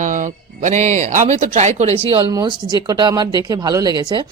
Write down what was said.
মানে আমি তো ট্রাই করেছি অলমোস্ট যে কটা আমার দেখে ভালো লেগেছে।